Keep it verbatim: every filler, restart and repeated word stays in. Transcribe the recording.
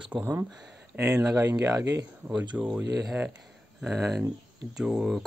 उसको हम एन लगाएंगे आगे। और जो ये है जो।